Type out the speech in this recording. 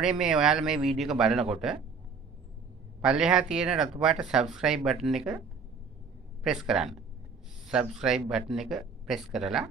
මේ ඔයාලා මේ වීඩියෝ එක බලනකොට පල්ලෙහා තියෙන රතු පාට සබ්ස්ක්‍රයිබ් බටන් එක ප්‍රෙස් කරන්න. සබ්ස්ක්‍රයිබ් බටන් එක ප්‍රෙස් කරලා.